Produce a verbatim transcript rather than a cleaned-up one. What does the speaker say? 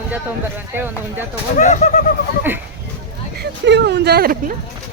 ಹುಂಜ ತೊಗೊಂಬರುವಂತೆ ಒಂದು ಹುಂಜ ತೊಗೊಂಡು. ನೀವು ಹುಂಜ.